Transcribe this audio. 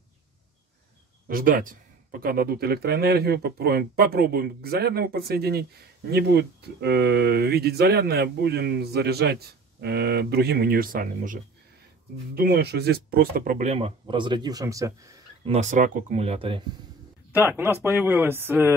Ждать, пока дадут электроэнергию. Попробуем к зарядному подсоединить. Не будет видеть зарядное, будем заряжать другим универсальным уже. Думаю, что здесь просто проблема в разрядившемся на сраку аккумуляторе. Так, у нас появилась